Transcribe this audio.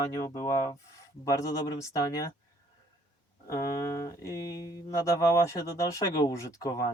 Była w bardzo dobrym stanie i nadawała się do dalszego użytkowania.